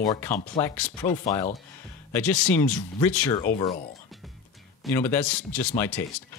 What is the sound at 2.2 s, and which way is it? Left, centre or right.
Speech, centre.